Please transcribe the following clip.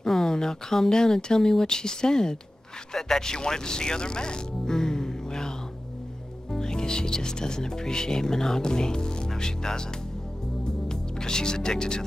Oh, now calm down and tell me what she said. That she wanted to see other men. Well, I guess she just doesn't appreciate monogamy. No, she doesn't. It's because she's addicted to